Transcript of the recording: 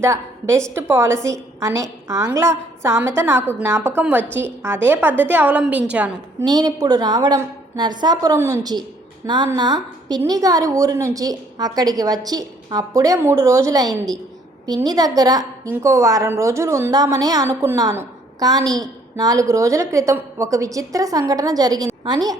The best policy అనే ఆంగ్ల సామెత నాకు జ్ఞాపకం వచ్చి అదే పద్ధతి అవలంబించాను. నేనిప్పుడు రావడం నర్సాపురం నుంచి. నాన్న పిన్నిగారి ఊరి నుంచి అక్కడికి వచ్చి అప్పుడే 3 రోజులయింది. పిన్ని దగ్గర ఇంకో వారం రోజులు ఉందామనే అనుకున్నాను. కానీ 4 రోజుల క్రితం ఒక విచిత్ర సంఘటన జరిగింది అని.